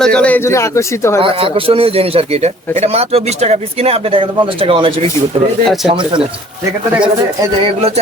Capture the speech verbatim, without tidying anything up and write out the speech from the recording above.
চলে, এই জন্য আকর্ষিত হয় বাচ্চারা। আকর্ষণীয় জিনিস আর কি এটা। এটা মাত্র বিশ টাকা পিস কিনে আপনি দেখা যাচ্ছে পঞ্চাশ টাকা অনায়াসে বিক্রি করতে পারবেন, আচ্ছা, সমস্যা নেই। সেক্ষেত্রে দেখা যাচ্ছে এই যে এগুলো হচ্ছে।